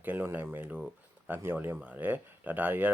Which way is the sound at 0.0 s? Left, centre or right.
Right.